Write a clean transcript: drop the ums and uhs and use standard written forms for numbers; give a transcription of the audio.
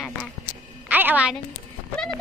Ay, awanan.